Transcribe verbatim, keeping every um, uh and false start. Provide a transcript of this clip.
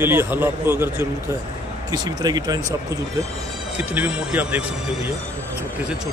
के लिए हल आपको अगर ज़रूरत है, किसी भी तरह की टाइल्स आपको ज़रूरत है, कितनी भी मोटी आप देख सकते हो भैया, छोटे से छोटे।